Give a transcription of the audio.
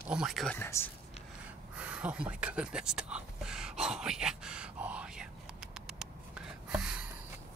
Oh my goodness. Oh my goodness, Tom. Oh yeah. Oh yeah.